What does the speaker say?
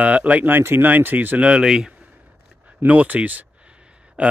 Late 1990s and early noughties.